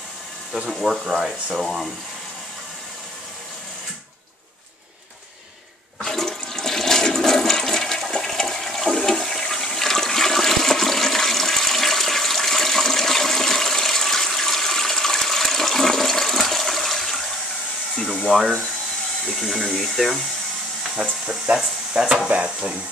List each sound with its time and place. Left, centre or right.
0.7 s speech: centre
1.6 s speech: centre
5.9 s toilet flush: centre
18.3 s a sound: centre
19.2 s hair dryer: centre
20.9 s a sound: centre
21.9 s speech: centre
22.3 s stir: right